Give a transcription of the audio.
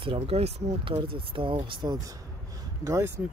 Ir apgaismot, kā redzat, stāv tāds gaismiņa.